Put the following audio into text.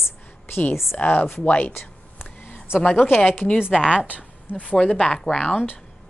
piece of white. So I'm like, okay, I can use that for the background.